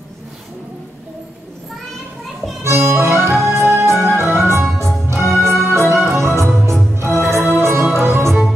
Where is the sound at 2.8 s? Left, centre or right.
Right.